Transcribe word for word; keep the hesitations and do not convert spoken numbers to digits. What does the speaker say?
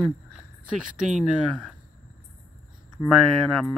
sixteen, uh, man, I'm.